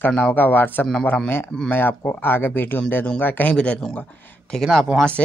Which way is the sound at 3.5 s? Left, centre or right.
Left.